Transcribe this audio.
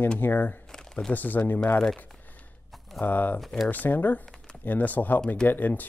In here, but this is a pneumatic air sander, and this will help me get into